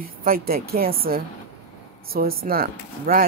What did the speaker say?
Fight that cancer so it's not riding.